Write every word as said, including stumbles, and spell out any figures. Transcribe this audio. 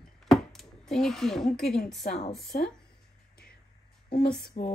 Tenho aqui um bocadinho de salsa, uma cebola.